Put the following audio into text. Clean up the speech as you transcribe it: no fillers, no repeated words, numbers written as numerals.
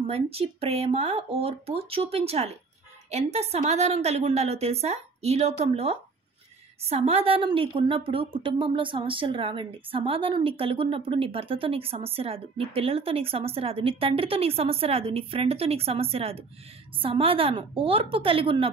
మంచి ప్రేమ, ఓర్పు చూపించాలి. ఎంత సమాధానం కలిగి ఉండాలో తెలుసా? ఈ లోకంలో సమాధానం నీకున్నప్పుడు కుటుంబంలో సమస్యలు రావండి. సమాధానం నీకు కలుగున్నప్పుడు నీ భర్తతో నీకు సమస్య రాదు, నీ పిల్లలతో నీకు సమస్య రాదు, నీ తండ్రితో నీకు సమస్య రాదు, నీ ఫ్రెండ్తో నీకు సమస్య రాదు. సమాధానం, ఓర్పు కలిగి ఉన్నప్పుడు.